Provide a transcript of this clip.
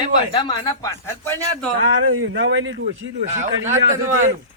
બધા માના પાછળ પડ્યા તો. તારે નવાઈની ડોશી ડોશી કરી આવું ના રહ્યા છે તે. કરવાનું.